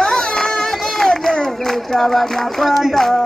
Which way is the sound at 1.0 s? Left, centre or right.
Centre.